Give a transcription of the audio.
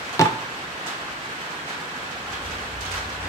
(no speech)